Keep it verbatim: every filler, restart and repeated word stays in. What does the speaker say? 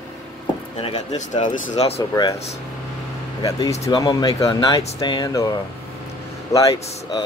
And I got this style. This is also brass. I got these two. I'm gonna make a nightstand or lights. Uh,